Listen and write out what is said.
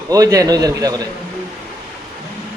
ওই দেন, ওই দেন, কিতা করে।